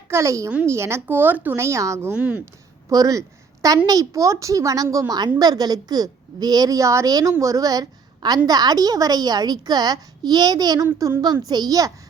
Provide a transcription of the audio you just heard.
கலையும் எனக்கோர் துணை ஆகும். பொருள்: தன்னை போற்றி வணங்கும் அன்பர்களுக்கு வேறு யாரேனும் ஒருவர் அந்த அடியவரை அழிக்க ஏதேனும் துன்பம் செய்ய.